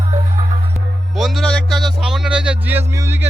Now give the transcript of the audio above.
বন্ধুরা দেখতে পাচ্ছ সামনে রয়েছে জিএস মিউজিকের।